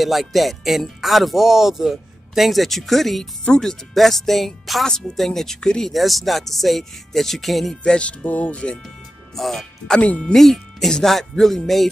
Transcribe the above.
Like that. And out of all the things that you could eat, fruit is the best thing, possible thing that you could eat. That's not to say that you can't eat vegetables and I mean, meat is not really made.